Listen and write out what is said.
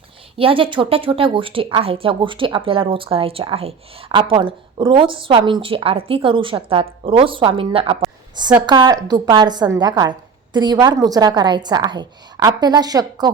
या ज्या छोट्या छोट्या गोष्टी आहेत, या गोष्टी आपल्याला रोज करायच्या आहे. आपण रोज स्वामींची आरती करू शकतात. रोज स्वामींना आपण सकाळ, दुपार, संध्याकाळ त्रिवार मुजरा करायचा आहे. आपल्याला शक्य.